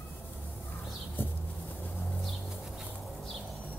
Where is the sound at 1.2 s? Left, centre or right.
Left.